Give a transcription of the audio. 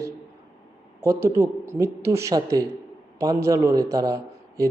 কতটুক মৃত্যুর সাথে পাঞ্জা লড়ে তারা।